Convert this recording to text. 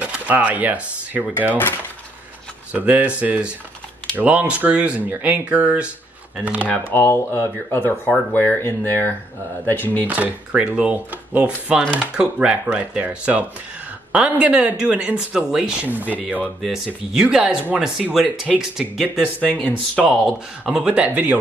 Ah, yes, here we go. So this is your long screws and your anchors, and then you have all of your other hardware in there that you need to create a little fun coat rack right there. So I'm gonna do an installation video of this. If you guys wanna see what it takes to get this thing installed, I'm gonna put that video